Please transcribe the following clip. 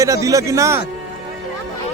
এটা দিল কি না?